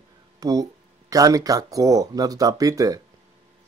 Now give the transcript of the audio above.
που κάνει κακό, να του τα πείτε.